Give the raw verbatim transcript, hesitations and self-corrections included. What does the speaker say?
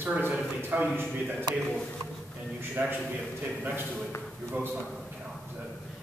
Concern is that if they tell you you should be at that table and you should actually be at the table next to it, your vote's not gonna count. Is that,